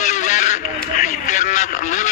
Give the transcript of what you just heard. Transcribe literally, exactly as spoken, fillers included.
Lugar cisternas.